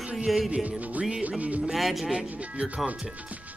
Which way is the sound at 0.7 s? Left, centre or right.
Right.